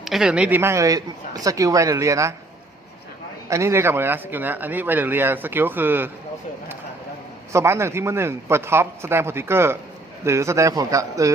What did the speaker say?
เอฟเฟกต์นี้ดีมากเลย skill van หรือ rear นะ อันนี้ rear กลับหมดเลยนะ skill นะอันนี้ van หรือ rear skill ก็คือ soul blast หนึ่งที่มือหนึ่งเปิด top แสดงผล trigger หรือแสดงผลกหรือ